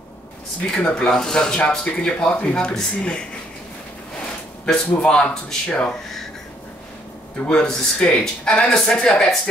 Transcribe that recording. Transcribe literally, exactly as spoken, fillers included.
Speaking of blunt, is that a chapstick in your pocket? Are you happy to see me? Let's move on to the show. The world is a stage, and I'm the center of that stage.